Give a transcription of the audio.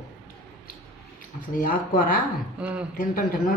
అసలు ఈ ఆకుకూర తింటుంటే.